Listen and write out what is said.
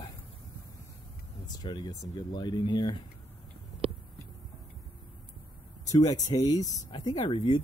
Let's try to get some good lighting here. 2X Haze. I think I reviewed